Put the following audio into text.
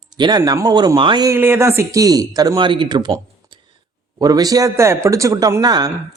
ஏன்னா நம்ம ஒரு மாயையிலே தான் சிக்கி தடுமாறிக்கிட்டு இருப்போம். ஒரு விஷயத்தை பிடிச்சுக்கிட்டோம்னா